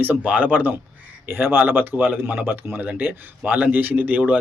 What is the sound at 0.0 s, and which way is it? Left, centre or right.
Speech, right.